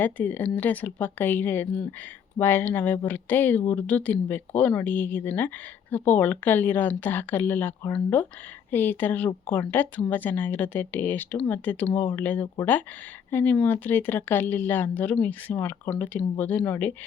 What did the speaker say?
ಅಂದರೆ ಸ್ವಲ್ಪ ಕೈ ಬಾಯಲ್ಲಿ ನವೆ ಬರುತ್ತೆ. ಇದು ಹುರಿದು ತಿನ್ನಬೇಕು. ನೋಡಿ, ಈಗ ಇದನ್ನು ಸ್ವಲ್ಪ ಒಳಕಲ್ಲಿರೋ ಅಂತಹ ಕಲ್ಲಲ್ಲಿ ಹಾಕ್ಕೊಂಡು ಈ ಥರ ರುಬ್ಕೊಂಡ್ರೆ ತುಂಬ ಚೆನ್ನಾಗಿರುತ್ತೆ ಟೇಸ್ಟು, ಮತ್ತು ತುಂಬ ಒಳ್ಳೆಯದು ಕೂಡ. ನಿಮ್ಮ ಹತ್ರ ಈ ಥರ ಕಲ್ಲಿಲ್ಲ ಅಂದರೂ ಮಿಕ್ಸಿ ಮಾಡಿಕೊಂಡು ತಿನ್ಬೋದು ನೋಡಿ.